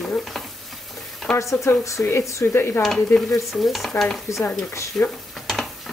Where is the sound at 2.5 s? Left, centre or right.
Left.